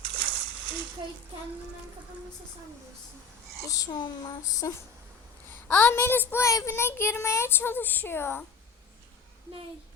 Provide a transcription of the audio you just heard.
İlk kayıt kendinden kapanırsa sen bilirsin. Bir şey olmaz. Aa, Melis bu evine girmeye çalışıyor. Ne?